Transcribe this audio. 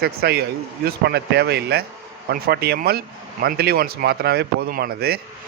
எக்ஸாக use பண்ண தேவையில்லை. 140 ml monthly once மாற்றினாவே போதுமானது.